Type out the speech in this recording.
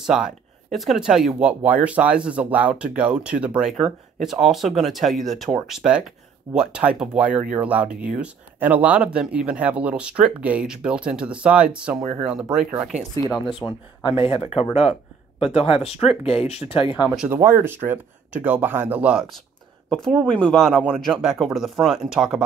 Side. It's going to tell you what wire size is allowed to go to the breaker. It's also going to tell you the torque spec, what type of wire you're allowed to use. And a lot of them even have a little strip gauge built into the side somewhere here on the breaker. I can't see it on this one. I may have it covered up. But they'll have a strip gauge to tell you how much of the wire to strip to go behind the lugs. Before we move on, I want to jump back over to the front and talk about